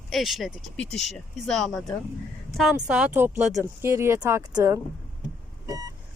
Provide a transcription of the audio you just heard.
Eşledik. Bitişi hizaladın. Tam sağa topladın. Geriye taktın.